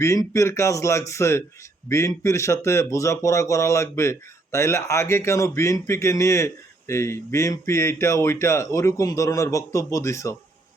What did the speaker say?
বিএনপির কাজ লাগছে, বিএনপির সাথে বোঝাপড়া করা লাগবে, তাইলে আগে কেন বিএনপিকে নিয়ে এই বিএনপি এইটা ওইটা ওরকম ধরনের বক্তব্য দিছ?